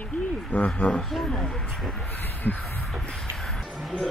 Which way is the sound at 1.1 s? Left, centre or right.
Centre.